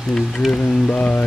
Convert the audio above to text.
is driven by